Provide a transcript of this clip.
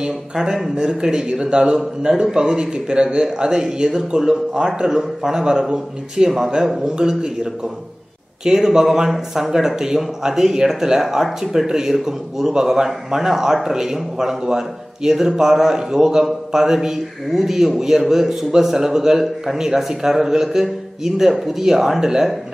கடன் நெருக்கடி இருந்தாலும் நடுப்பகுதிக்கு பிறகு அதை எதிர்கொள்ளும் ஆற்றலும் பணவரவும் நிச்சயமாக உங்களுக்கு இருக்கும். கேது பகவான் சங்கடத்தையும் அதே இடத்துல ஆட்சி பெற்று இருக்கும் குரு பகவான் மன ஆற்றலையும் வழங்குவார். எதிர்பாரா யோகம், பதவி, ஊதிய உயர்வு, சுப செலவுகள் கன்னி ராசிக்காரர்களுக்கு இந்த புதிய ஆண்டுல.